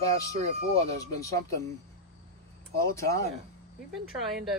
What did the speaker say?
Past 3 or 4, there's been something all the time. Yeah. We've been trying to